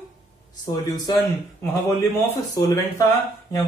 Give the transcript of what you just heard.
solution. वहां volume of solvent था, यहां।